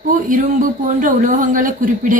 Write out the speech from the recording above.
இரும்பு போன்ற உலோகங்களை குறிப்பிட.